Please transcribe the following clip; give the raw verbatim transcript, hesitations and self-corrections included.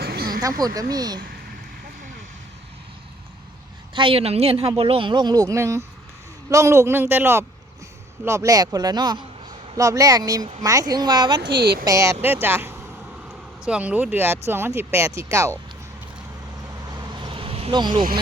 อืมทั้งพูนก็มี ใครอยู่น้ำยืนเฮาบ่ลงลงลูกหนึ่ง ลงลูกหนึ่งแต่รอบ รอบแรกพุ่นละเนาะ รอบแรกนี่หมายถึงว่าวันที่แปดเด้อจ้ะ ช่วงรู้เดือดช่วงวันที่แปดที่เก้า ลงลูกหนึ่ง